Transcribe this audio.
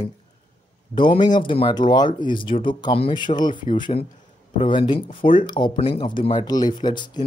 Doming of the mitral valve is due to commissural fusion, preventing full opening of the mitral leaflets in